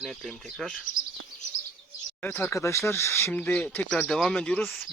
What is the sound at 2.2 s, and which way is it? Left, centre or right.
Speech, left.